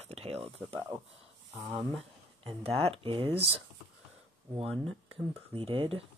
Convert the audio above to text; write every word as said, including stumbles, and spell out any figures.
The tail of the bow. Um, and that is one completed.